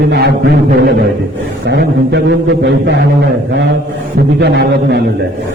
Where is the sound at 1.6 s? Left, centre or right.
Right.